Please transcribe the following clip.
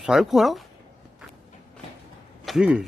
사이코야? 이게.